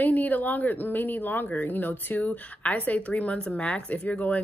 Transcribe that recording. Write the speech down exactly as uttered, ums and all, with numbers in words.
May need a longer, may need longer, you know, two, I say three months max. If you're going